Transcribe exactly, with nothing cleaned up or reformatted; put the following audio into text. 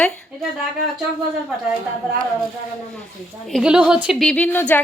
এটা ঢাকা চকবাজার পাঠায়, তারপর আরো আরো জায়গার নাম আছে। এগুলো হচ্ছে বিভিন্ন জায়গা।